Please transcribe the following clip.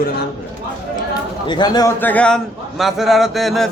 এখানে হচ্ছে গান মাছের আড়তে এনে।